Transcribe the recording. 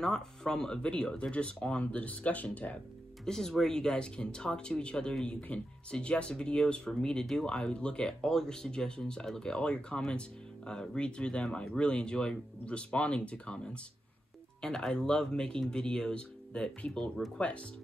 Not from a video, they're just on the discussion tab. This is where you guys can talk to each other, you can suggest videos for me to do. I would look at all your suggestions, I look at all your comments, read through them. I really enjoy responding to comments. And I love making videos that people request.